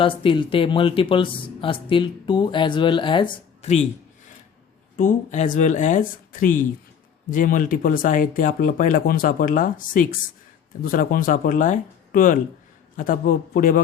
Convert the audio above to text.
असतील ते मल्टिपल्स असतील 2 as well as 3, 2 as well as 3. जे मल्टिपल्स आहेत ते आपल्याला पहिला कोण सापडला? 6. दुसरा कोण सापडला आहे? 12. आता पुढे बघा.